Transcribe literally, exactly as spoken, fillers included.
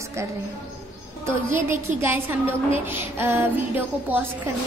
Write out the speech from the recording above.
कर रहे हैं। तो ये देखिए गाइस, हम लोग ने वीडियो को पॉज कर लिया।